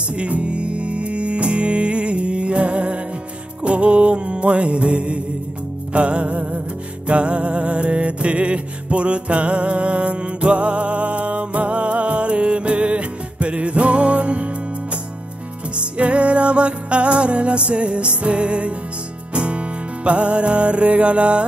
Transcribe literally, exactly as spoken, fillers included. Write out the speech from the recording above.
Decía, ¿cómo he de pagarte por tanto amarme? Perdón, quisiera bajar las estrellas para regalar.